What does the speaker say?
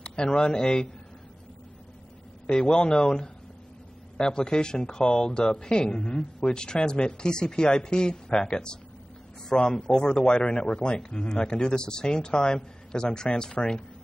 And run a well-known application called ping, which transmit TCP/IP packets from over the wide area network link. And I can do this the same time as I'm transferring